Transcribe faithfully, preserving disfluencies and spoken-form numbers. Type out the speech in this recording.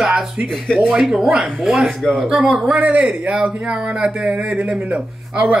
He can, boy, he can run, boy. Let's go. My grandma can run at eighty, y'all. Can y'all run out there at eighty? Let me know. All right.